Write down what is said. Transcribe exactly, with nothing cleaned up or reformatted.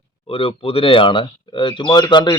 ഒരു പുതിനയാണ്. ഏഹ് ചുമ്മാ ഒരു തണ്ട്.